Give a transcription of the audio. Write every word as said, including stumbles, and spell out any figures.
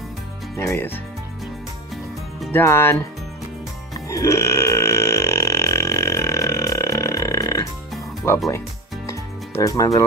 There he is. Done. Lovely. There's my little